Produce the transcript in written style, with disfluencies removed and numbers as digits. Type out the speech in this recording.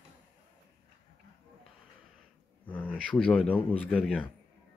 Shu joydan o'zgargan.